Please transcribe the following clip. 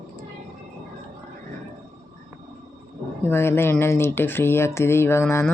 ಇವಾಗೆಲ್ಲ ಎಣ್ಣೆಲಿ ನೀಟಾಗಿ ಫ್ರೈ ಆಗ್ತಿದೆ. ಇವಾಗ ನಾನು.